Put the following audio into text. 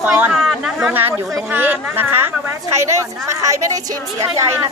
รโรงงานอยู่ตรงนี้นะคะ ใครไม่ได้ชิมเสียใจนะ